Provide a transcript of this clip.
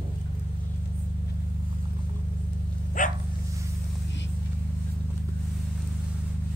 (no speech)